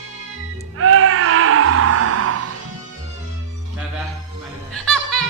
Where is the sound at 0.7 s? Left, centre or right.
Right.